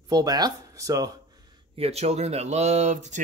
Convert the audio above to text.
Full bath. So you got children that love to